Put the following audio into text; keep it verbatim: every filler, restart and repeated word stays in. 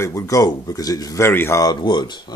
It would go because it's very hard wood.